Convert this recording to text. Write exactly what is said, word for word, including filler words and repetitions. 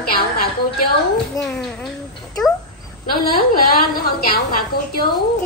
Chào ông bà cô chú. Chú. Nói lớn lên, để con chào ông bà cô chú.